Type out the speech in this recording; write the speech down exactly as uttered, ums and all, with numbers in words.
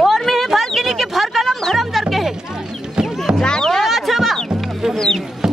और में फर्किली के फर्कलम भरम दर के है। अच्छा बा।